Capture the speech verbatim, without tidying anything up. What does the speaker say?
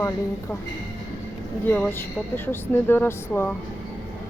Маленька девочка, ти щось не доросла.